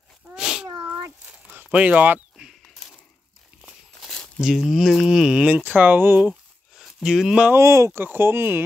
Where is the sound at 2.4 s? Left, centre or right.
Centre.